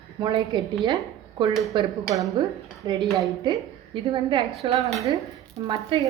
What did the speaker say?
முளை கட்டிய கொள்ளு பருப்பு குழம்பு ரெடி ஆகிட்டு. இது வந்து ஆக்சுவலாக வந்து மற்ற.